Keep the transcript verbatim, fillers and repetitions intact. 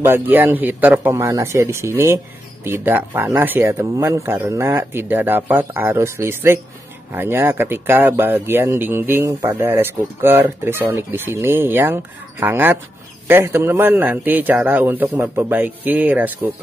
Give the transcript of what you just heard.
Bagian heater pemanasnya di sini tidak panas ya teman, karena tidak dapat arus listrik. Hanya ketika bagian dinding pada rice cooker Trisonic di sini yang hangat. Oke teman-teman, nanti cara untuk memperbaiki rice cooker.